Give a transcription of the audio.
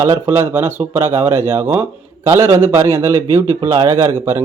கலர்ஃபுல்லாக வந்து பார்த்தீங்கன்னா சூப்பராக கவரேஜ் ஆகும். கலர் வந்து பாருங்கள், எந்த அளவுக்கு பியூட்டிஃபுல்லாக அழகாக இருக்குது பாருங்கள்.